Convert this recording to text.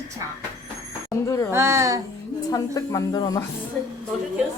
만두를 잔뜩 만들어놨어.